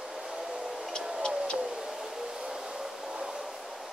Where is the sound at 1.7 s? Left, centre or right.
Centre.